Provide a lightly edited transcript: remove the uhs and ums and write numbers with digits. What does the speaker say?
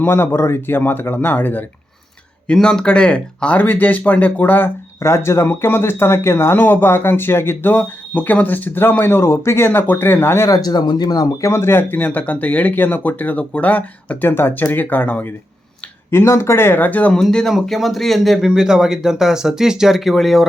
ಅನುಮಾನ ಬರೋ ರೀತಿಯ ಮಾತುಗಳನ್ನು ಆಡಿದ್ದಾರೆ. ಇನ್ನೊಂದು ಕಡೆ ಆರ್.ವಿ. ದೇಶಪಾಂಡೆ ಕೂಡ ರಾಜ್ಯದ ಮುಖ್ಯಮಂತ್ರಿ ಸ್ಥಾನಕ್ಕೆ ನಾನು ಒಬ್ಬ ಆಕಾಂಕ್ಷಿಯಾಗಿದ್ದು, ಮುಖ್ಯಮಂತ್ರಿ ಸಿದ್ದರಾಮಯ್ಯನವರು ಒಪ್ಪಿಗೆಯನ್ನು ಕೊಟ್ಟರೆ ನಾನೇ ರಾಜ್ಯದ ಮುಂದಿನ ಮುಖ್ಯಮಂತ್ರಿ ಆಗ್ತೀನಿ ಅಂತಕ್ಕಂಥ ಹೇಳಿಕೆಯನ್ನು ಕೊಟ್ಟಿರೋದು ಕೂಡ ಅತ್ಯಂತ ಅಚ್ಚರಿಗೆ ಕಾರಣವಾಗಿದೆ. ಇನ್ನೊಂದು ಕಡೆ ರಾಜ್ಯದ ಮುಂದಿನ ಮುಖ್ಯಮಂತ್ರಿ ಎಂದೇ ಬಿಂಬಿತವಾಗಿದ್ದಂತಹ ಸತೀಶ್ ಜಾರಕಿಹೊಳಿ ಅವರ.